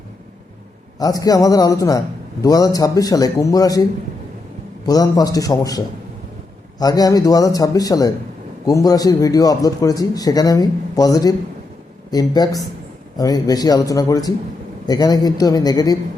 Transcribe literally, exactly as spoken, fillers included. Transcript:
আজকে আমাদের আলোচনা দু হাজার ছাব্বিশ সালে কুম্ভ রাশির প্রধান পাঁচটি সমস্যা। আগে আমি দু হাজার ছাব্বিশ সালের কুম্ভ রাশির ভিডিও আপলোড করেছি, সেখানে আমি পজিটিভ ইম্প্যাক্টস আমি বেশি আলোচনা করেছি। এখানে কিন্তু আমি নেগেটিভ।